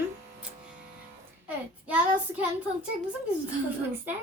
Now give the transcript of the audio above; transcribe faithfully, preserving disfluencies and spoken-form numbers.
Evet. Yaren Su, kendini tanıtacak mısın, biz mi tanıtalım? İster.